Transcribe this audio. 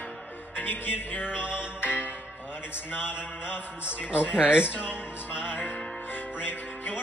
And you give your all, but it's not enough. And sticks and stones might break your.